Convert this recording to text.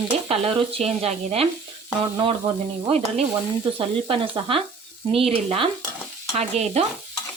Colour change ಆಗಿದೆ, ನೋಡ್ಬೋದು ನೀವು. ಇದರಲ್ಲಿ ಒಂದು ಸ್ವಲ್ಪನೂ ಸಹ ನೀರಿಲ್ಲ. ಹಾಗೆ ಇದು.